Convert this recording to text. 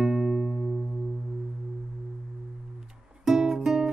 (no speech)